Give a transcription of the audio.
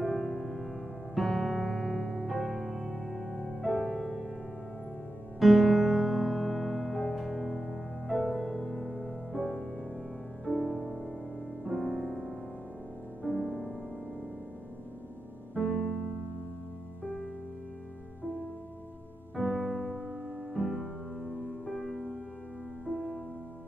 (no speech)